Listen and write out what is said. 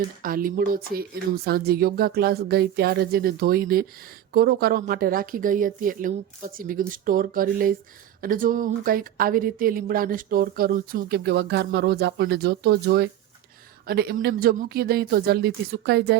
આ લીમડો છે એને હું સાંજે યોગા ક્લાસ ગઈ ત્યારે જ એને ધોઈને કોરો કરવા માટે રાખી ગઈ હતી, એટલે હું પછી મેં કીધું સ્ટોર કરી લઈશ. અને જો હું કંઈક આવી રીતે લીમડાને સ્ટોર કરું છું, કેમ કે વઘારમાં રોજ આપણને જોતો જ હોય અને એમને એમ જો મૂકી દઈ તો જલ્દીથી સુકાઈ જાય.